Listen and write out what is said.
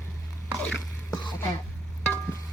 Okay.